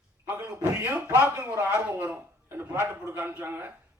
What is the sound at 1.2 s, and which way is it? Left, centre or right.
A man's voice, right.